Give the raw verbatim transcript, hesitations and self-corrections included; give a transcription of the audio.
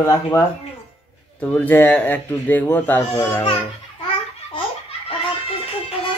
রাখবা তো বলছে একটু দেখবো তারপরে রাখবো।